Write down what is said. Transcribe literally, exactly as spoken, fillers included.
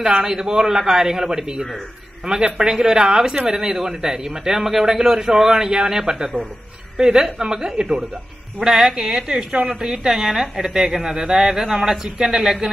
ആണ് ഇതുപോലുള്ള കാര്യങ്ങൾ പഠിപ്പിക്കുന്നത്. നമുക്ക് എപ്പോഴെങ്കിലും ഒരു ആവശ്യം വരുന്ന ഇത് കൊണ്ടിട്ടായിരിക്കും. മറ്റേ നമുക്ക് എവിടെയെങ്കിലും ഒരു ഷോ കാണിക്കാനേ പറ്റത്തുള്ളൂ. അപ്പൊ ഇത് നമുക്ക് ഇട്ട് കൊടുക്കാം. ഇവിടെ അയാൾക്ക് ഏറ്റവും ഇഷ്ടമുള്ള ട്രീറ്റാണ് ഞാൻ എടുത്തേക്കുന്നത്. അതായത് നമ്മുടെ ചിക്കന്റെ ലെഗ്.